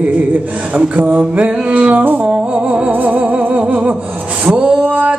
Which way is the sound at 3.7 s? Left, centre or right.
Right.